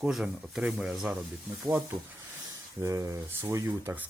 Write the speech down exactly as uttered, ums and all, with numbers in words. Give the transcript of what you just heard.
Кожен отримує заробітну плату е, свою, так.